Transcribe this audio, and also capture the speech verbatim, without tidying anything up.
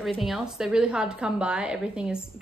Everything else. They're really hard to come by. Everything is